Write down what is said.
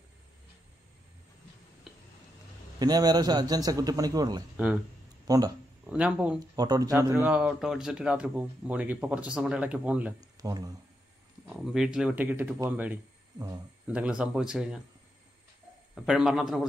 പിന്നെ വേറെ അച്ഛൻ സെക്യൂരിറ്റി പണിക്ക് പോകണല്ലേ? പോണ്ട. ഞാൻ പോകും. ഓട്ടോ അടിച്ച് രാത്രി ഓട്ടോ അടിച്ചിട്ട് രാത്രി പോകും 9 മണിക്ക്. ഇപ്പോൾ കുറച്ച് ദിവസം കൊണ്ട് ഇടയ്ക്ക് പോകണില്ല. പോകണില്ല. വീട്ടിൽ ഒറ്റയ്ക്ക് ഇട്ടിട്ട് പോകാൻ പേടി, എന്തെങ്കിലും സംഭവിച്ചു കഴിഞ്ഞാൽ. എപ്പോഴും മരണത്തിനെ കുറിച്ച്.